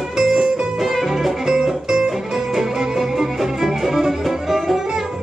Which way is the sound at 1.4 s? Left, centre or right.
Centre.